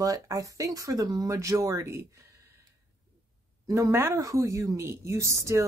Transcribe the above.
But I think for the majority, no matter who you meet, you still